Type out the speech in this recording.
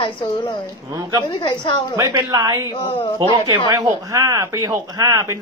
รซื้อเลย ก็ ไม่มีใครเช่าเลย ไม่เป็นไร เออ ผมก็เก็บไว้65ปี65เป็น